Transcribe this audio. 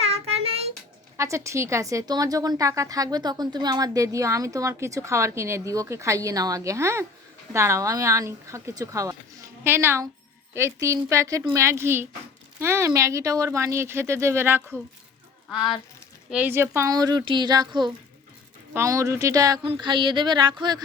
টাকা নেই। আচ্ছা ঠিক আছে, তোমার যখন টাকা থাকবে তখন তুমি আমার দিয়ে দিও, আমি তোমার কিছু খাবার কিনে দিই, ওকে খাইয়ে নাও আগে। হ্যাঁ দাঁড়াও, আমি আনি কিছু খাবার। হ্যাঁ নাও, এই 3 প্যাকেট ম্যাগি। হ্যাঁ ম্যাগিটা ওর বানিয়ে খেতে দেবে, রাখো। আর এই যে পাউরুটি রাখো, পাউরুটিটা এখন খাইয়ে দেবে, রাখো।